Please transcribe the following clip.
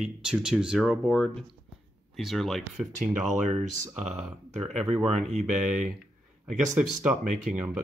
220 board. These are like $15. They're everywhere on eBay. I guess they've stopped making them, but